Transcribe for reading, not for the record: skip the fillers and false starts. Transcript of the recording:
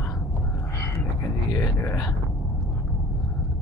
देखें जी, ये जो है।